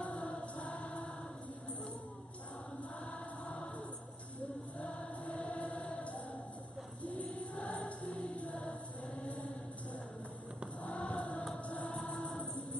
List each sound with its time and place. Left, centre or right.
0.0 s music: left
3.1 s choir: left
4.7 s choir: left
7.0 s a sound: left
7.5 s music: left
9.2 s chant: left
10.8 s music: left